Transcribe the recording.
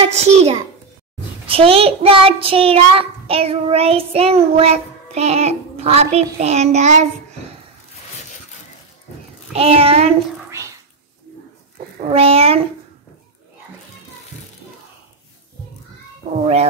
Cheetah. Cheet the Cheetah is racing with Poppy Pandas and ran really.